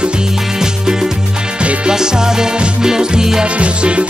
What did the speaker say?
He pasado los días yo sin.